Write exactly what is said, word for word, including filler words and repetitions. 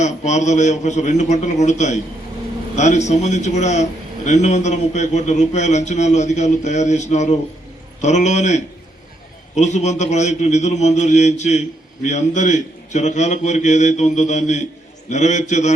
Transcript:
పారుదల అయ్యే అవకాశం, రెండు పంటలు పండుతాయి. దానికి సంబంధించి కూడా రెండు వందల ముప్పై కోట్ల రూపాయల అంచనాలు అధికారులు తయారు చేసినారు. త్వరలోనే పులుసుబొంత ప్రాజెక్టు నిధులు మంజూరు చేయించి మీ అందరి చిరకాల కోరిక ఏదైతే ఉందో దాన్ని నెరవేర్చే.